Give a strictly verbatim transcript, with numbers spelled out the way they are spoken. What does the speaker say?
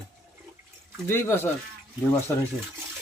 দুই বছর। দুই বছর হয়েছে।